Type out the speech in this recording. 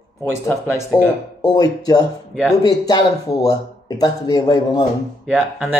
Always tough place to go. Always tough. Yeah. Will be a challenge for her, especially away from home. Yeah, and